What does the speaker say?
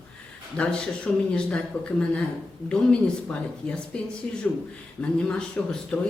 Далі що мені ждать, поки мене дом мені спалять, я з пенсії живу, мене нема з чого строїти.